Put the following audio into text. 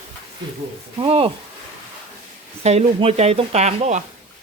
โอ้ ใส่รูปหัวใจตรงกลางบ่วะ